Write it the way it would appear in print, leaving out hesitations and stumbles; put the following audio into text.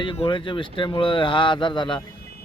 गोळ्याच्या विष्ठेमुळं हा आजार झाला.